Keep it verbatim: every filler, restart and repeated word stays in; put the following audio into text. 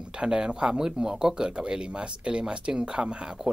ทันใดนั้นความมืดมัวก็เกิดกับเอลิมัส เอลิมัสจึงคลำหาคน